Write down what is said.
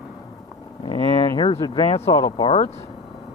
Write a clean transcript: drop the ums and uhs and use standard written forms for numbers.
And here's Advance Auto Parts.